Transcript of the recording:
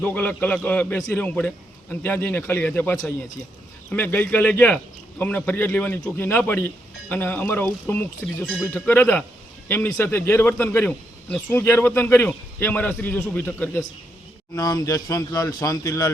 અડધો કલાક કલાક બેસી રહેવું પડે અને ત્યાં જઈને ખાલી હાથે પાછા આવીએ છીએ. અમે ગઈકાલે ગયા તો અમને ફરિયાદ લેવાની ચોખ્ખી ના પડી અને અમારા ઉપપ્રમુખ શ્રી જસુભાઈ ઠક્કર હતા, એમની સાથે ગેરવર્તન કર્યું અને શું ગેરવર્તન કર્યું એ અમારા શ્રી જસુભાઈ ઠક્કર કહેશે. નામ જસવંતલાલ શાંતિલાલ.